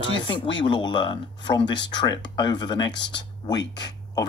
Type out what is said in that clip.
Do you think we will all learn from this trip over the next week of